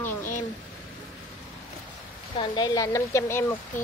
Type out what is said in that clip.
Ngàn em. Còn đây là 500 em 1 kg.